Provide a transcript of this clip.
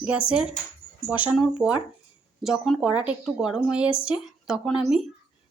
গ্যাসের বসানোর পর যখন কড়াটা একটু গরম হয়ে এসছে, তখন আমি